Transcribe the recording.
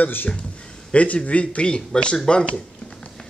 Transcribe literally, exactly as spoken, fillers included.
Следующее. Эти две, три больших банки.